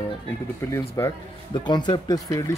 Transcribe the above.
Into the pillion's back. The concept is fairly